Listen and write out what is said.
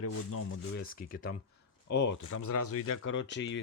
Три в одному, дивись, скільки там. О, то там зразу йде, коротше, і.